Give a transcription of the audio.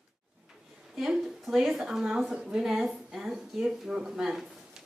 Team, please announce winners and give your comments.